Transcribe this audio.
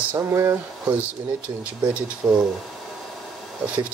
Somewhere, because we need to incubate it for 15.